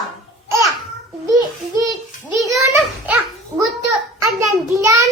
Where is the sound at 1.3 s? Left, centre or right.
Centre.